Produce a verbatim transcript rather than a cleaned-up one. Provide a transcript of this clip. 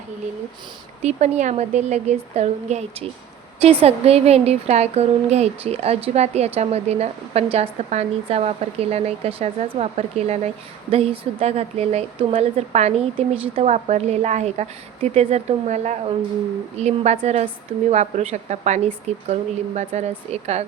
राहिलेली ती पण यामध्ये लगेच तळून घ्यायची. ची सगळी भेंडी फ्राय करून घ्यायची. अजिबात याच्यामध्ये ना पण जास्त पाणीचा वापर केला नाही, कशाचाच वापर केला नाही, दहीसुद्धा घातलेलं नाही. तुम्हाला जर पाणी इथे मी जिथं वापरलेलं आहे का तिथे जर तुम्हाला लिंबाचा रस तुम्ही वापरू शकता, पाणी स्किप करून लिंबाचा रस एका.